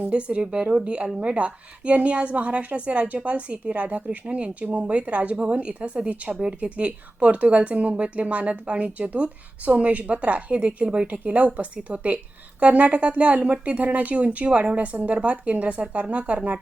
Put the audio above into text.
Mendis Ribeiro de Almeida यांनी आज महाराष्ट्राचे राज्यपाल CP Radhakrishnan यांची मुंबईत राजभवन इथं सदिच्छा भेट घेतली. पोर्तुगालचे मुंबईतले मानद वाणिज्य दूत सोमेश बत्रा हे देखील बैठकीला उपस्थित होते. कर्नाटकातल्या अलमट्टी धरणाची उंची वाढवण्यासंदर्भात केंद्र सरकारनं कर्नाटक.